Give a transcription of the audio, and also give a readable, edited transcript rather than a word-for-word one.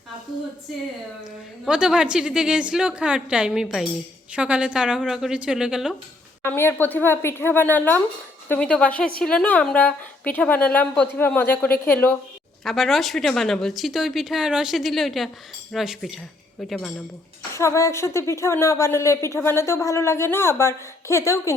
আপু হচ্ছে ও তো ভার্সিটিতে গেছিলো, খাওয়ার টাইমই পাইনি, সকালে তাড়াহুড়া করে চলে গেল। আমি আর প্রতিভা পিঠা বানালাম, তুমি তো বাসায় ছিলে না, আমরা পিঠা বানালাম, প্রতিভা মজা করে খেলো। আবার রস পিঠা বানাবো, চিতই পিঠা রসে দিলে ওইটা রস পিঠা, ওইটা বানাবো। সবাই একসাথে পিঠা না বানালে পিঠা বানাতেও ভালো লাগে না, আবার খেতেও কিন্তু।